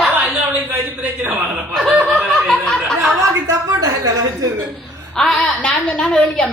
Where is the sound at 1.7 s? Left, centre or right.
Centre.